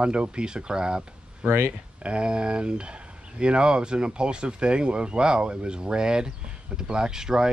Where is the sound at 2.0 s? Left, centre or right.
Right.